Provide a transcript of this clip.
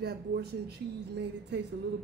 That Boursin cheese made it taste a little